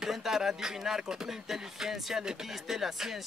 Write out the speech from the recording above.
Intentar adivinar con inteligencia, le diste la ciencia.